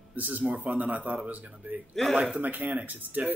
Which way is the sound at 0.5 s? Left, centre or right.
Right.